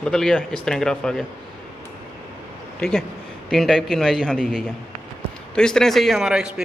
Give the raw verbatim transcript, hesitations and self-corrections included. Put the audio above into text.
बदल गया, इस तरह ग्राफ आ गया, ठीक है। तीन टाइप की नॉइज यहाँ दी गई है। तो इस तरह से ये हमारा एक्सपीरियंस।